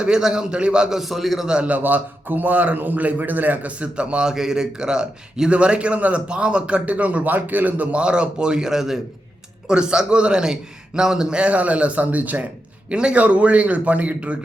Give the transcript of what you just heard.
வேதகம் தெளிவாக சொல்கிறது அல்லவா, குமாரன் உங்களை விடுதலையாக்க சித்தமாக இருக்கிறார். இதுவரைக்கும் இருந்த அந்த பாவ கட்டுகள் உங்கள் வாழ்க்கையிலிருந்து மாற போகிறது. ஒரு சகோதரனை நான் வந்து மேகாலயில சந்தித்தேன். இன்னைக்கு அவர் ஊழியங்கள் பண்ணிக்கிட்டு.